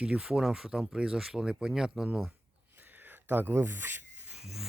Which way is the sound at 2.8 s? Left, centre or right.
Right.